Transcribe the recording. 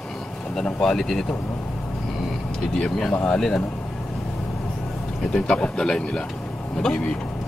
Ganda ng quality nito, no? EDM yan. Mahalin, ano? Ito yung top of the line nila na BB.